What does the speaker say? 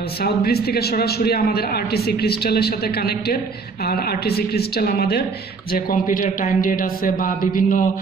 South bridge থেকে সরাসরি আমাদের আরটিসি ক্রিস্টালের সাথে কানেক্টেড। আর আরটিসি ক্রিস্টাল আমাদের যে computer time date আছে বা বিভিন্ন